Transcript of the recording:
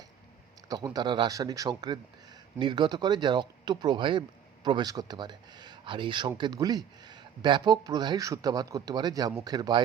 তখন তারা রাসায়নিক সংকেত নির্গত করে যা রক্ত প্রবাহে প্রবেশ করতে পারে। আর এই সংকেতগুলি ব্যাপক প্রদাহের সূত্রপাত করতে পারে, যা মুখের বাইরে।